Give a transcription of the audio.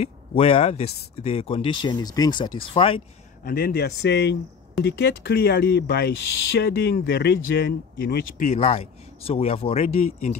Where the condition is being satisfied. And then they are saying indicate clearly by shading the region in which P lie. So we have already indicated.